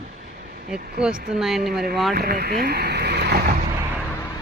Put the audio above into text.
ఎక్కువ వస్తున్నాయండి మరి వాటర్ అయితే.